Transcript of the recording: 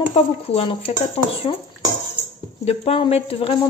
Pas beaucoup, hein, donc faites attention de ne pas en mettre vraiment.